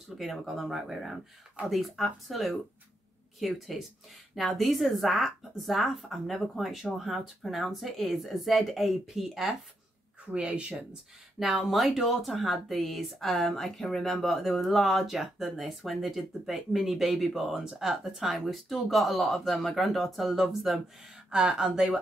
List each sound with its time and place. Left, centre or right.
0.2 s speech: centre
10.3 s speech: right
11.3 s speech: centre
21.3 s speech: centre